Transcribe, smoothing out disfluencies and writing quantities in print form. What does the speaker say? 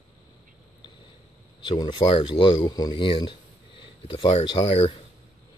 So when the fire's low on the end, if the fire's higher,